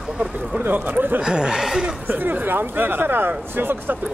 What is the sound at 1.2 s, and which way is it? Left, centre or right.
Speech, centre.